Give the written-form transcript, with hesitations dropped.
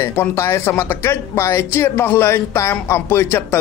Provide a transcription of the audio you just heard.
ប៉ុន្តែសមត្ថកិច្ចបែរជាដោះលែងតាមអំពើចិត្តទៅ។